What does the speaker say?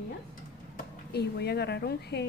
Y voy a agarrar un G.